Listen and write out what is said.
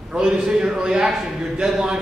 Early decision, early action, your deadline.